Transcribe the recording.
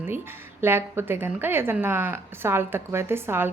లేకపోతే కనుక ఏదన్నా సాల్ట్ తక్కువైతే సాల్ట్.